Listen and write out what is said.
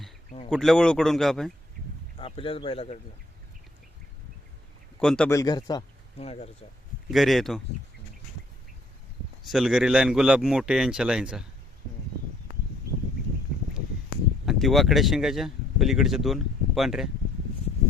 कुठल्या वळूकडून का आपण? आपल्याच बैलाकडनं. कोणता बैल, घरचा? हा, घरचा. घरी येतो. सलगरी लाईन गुलाब मोठे यांच्या लाईनचा. आणि ती वाकड्या शिंगाच्या पलीकडच्या दोन पांढऱ्या.